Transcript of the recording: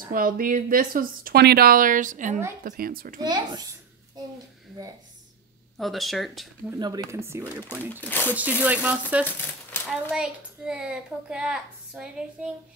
Well, this was $20 and the pants were $20. This and this. Oh, the shirt. Nobody can see what you're pointing to. Which did you like most, sis? I liked the polka dot sweater thing.